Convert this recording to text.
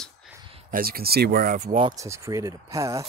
As you can see, where I've walked has created a path.